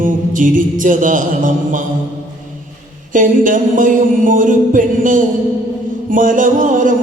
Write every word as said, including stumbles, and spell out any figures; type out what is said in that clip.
ചിരിച്ചതാണമ്മ. എന്റെ അമ്മയും ഒരു പെണ്ണ് മലവാരം.